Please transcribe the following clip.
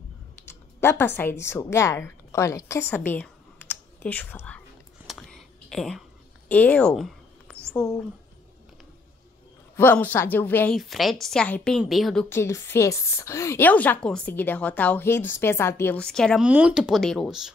Dá pra sair desse lugar? Olha, quer saber? Deixa eu falar. É, eu vou... Vamos fazer o VR Fred se arrepender do que ele fez. Eu já consegui derrotar o Rei dos Pesadelos, que era muito poderoso.